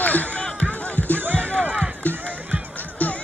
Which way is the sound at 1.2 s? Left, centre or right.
Right.